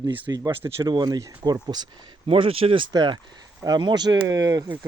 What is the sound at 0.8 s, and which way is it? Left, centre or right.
Speech, right.